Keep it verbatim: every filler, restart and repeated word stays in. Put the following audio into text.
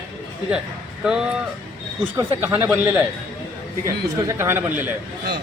ठीक आहे, तर पुष्कळशा कहाण्या बनलेल्या आहेत. ठीक आहे, पुष्कळशा कहाण्या बनलेल्या आहेत.